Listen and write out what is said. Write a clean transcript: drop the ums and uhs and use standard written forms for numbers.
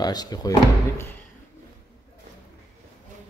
Ochki qo'yib berdik.